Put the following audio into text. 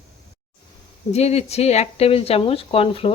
দিয়ে দিচ্ছি 1 টেবিল চামচ কর্নফ্লোর।